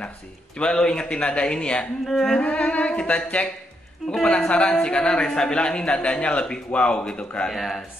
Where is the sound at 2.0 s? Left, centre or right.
Centre.